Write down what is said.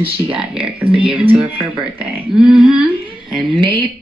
She got here because they gave it to her for her birthday. And maybe.